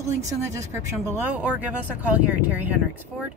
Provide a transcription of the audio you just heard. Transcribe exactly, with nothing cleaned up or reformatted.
Links in the description below, or give us a call here at Terry Henricks Ford.